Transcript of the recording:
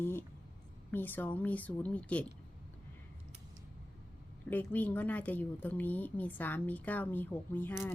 มี2มี0มี7เลขวิ่งก็น่าจะอยู่ตรงนี้ มี3มี9มี6มี5